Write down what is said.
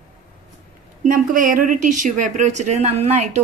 നമുക്ക് വേറൊരു tissue paper വെച്ചിട്ട് നന്നായിട്ട്